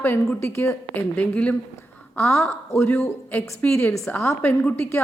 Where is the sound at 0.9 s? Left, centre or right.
Left.